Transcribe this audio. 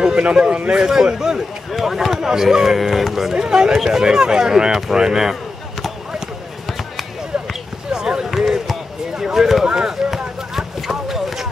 Hooping them on last foot. Yeah, but they ain't fucking around for right now. Get rid of it.